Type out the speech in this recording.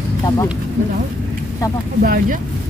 Siapa? Nggak tahu. Siapa? Udah aja.